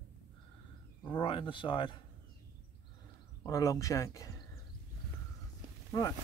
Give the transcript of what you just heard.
Right in the side on a long shank. Right.